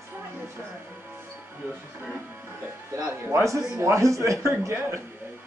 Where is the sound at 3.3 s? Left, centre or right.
Right.